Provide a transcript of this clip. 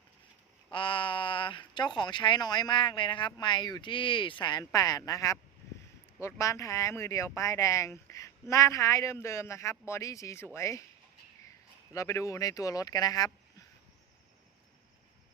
เจ้าของใช้น้อยมากเลยนะครับ ไมล์อยู่ที่180,000นะครับ รถบ้านแท้มือเดียวป้ายแดง หน้าท้ายเดิมๆนะครับ บอดี้สีสวย เราไปดูในตัวรถกันนะครับ